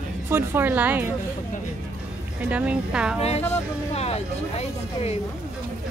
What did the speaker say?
Food for Life. Ang daming tao. Ice cream.